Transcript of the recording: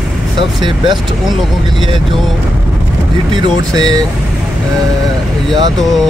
सबसे बेस्ट उन लोगों के लिए जो जीटी रोड से या तो।